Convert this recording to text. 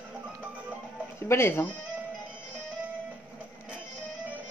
C'est balèze, hein.